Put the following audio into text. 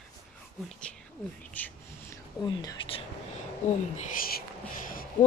12, 13, 14, 15.